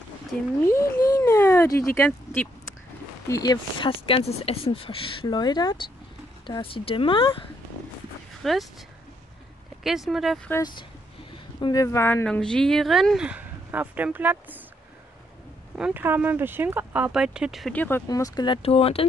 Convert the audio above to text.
Die Miline, die ihr fast ganzes Essen verschleudert. Da ist die Dimmer. Die frisst. Der Gizmo, der frisst. Und wir waren longieren auf dem Platz und haben ein bisschen gearbeitet für die Rückenmuskulatur und den